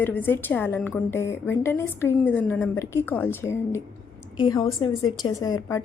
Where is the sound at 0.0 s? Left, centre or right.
Centre.